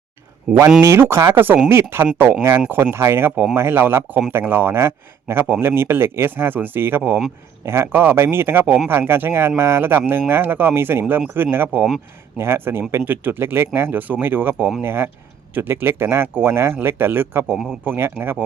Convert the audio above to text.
วันนี้ลูกค้าก็ส่งมีดทันโตะงานคนไทยนะครับผมมาให้เรารับคมแต่งหล่อนะครับผมเล่มนี้เป็นเหล็ก S50C ครับผมนะฮะก็ใบมีดนะครับผมผ่านการใช้งานมาระดับหนึ่งนะแล้วก็มีสนิมเริ่มขึ้นนะครับผมเนี่ยฮะสนิมเป็นจุดๆเล็กๆนะเดี๋ยวซูมให้ดูครับผมเนี่ยฮะจุดเล็ก ๆ แต่น่ากลัวนะ เล็กแต่ลึกครับผมพวกเนี้ยนะครับผม